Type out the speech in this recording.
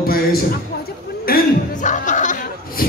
Eisen. En.